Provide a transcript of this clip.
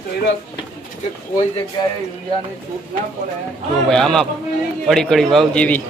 કે કોઈ જગ્યાએ યુરિયાની છૂટ ના પડે. જો ભાઈ, આમાં અડી કડી વાવ જેવી.